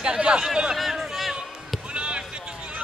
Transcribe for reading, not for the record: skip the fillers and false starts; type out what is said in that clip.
Gardien.